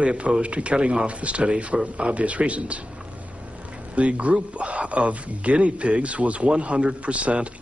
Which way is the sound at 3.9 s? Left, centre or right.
Right.